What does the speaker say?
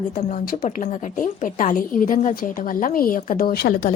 కాగితంలోంచి పొట్లంగా కట్టి పెట్టాలి. ఈ విధంగా చేయటం వల్ల మీ యొక్క దోషాలు.